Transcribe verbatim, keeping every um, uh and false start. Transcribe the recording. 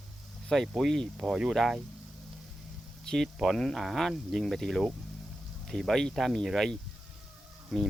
ใส่ปุ๋ยพออยู่ได้ ฉีดผลอาหารยิงไปที่ลูก ที่ใบถ้ามีไร มี